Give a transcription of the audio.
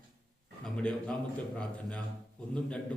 നമ്മുടെ ഒന്നാമത്തെ പ്രാർത്ഥന 1ഉം 2ഉം.